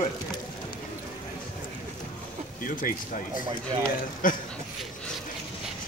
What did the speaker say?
He looks like he's tight. Oh my god. Yeah.